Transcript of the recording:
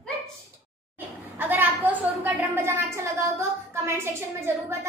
अगर आपको सोरू का ड्रम बजाना अच्छा लगा हो तो कमेंट सेक्शन में जरूर बताएं।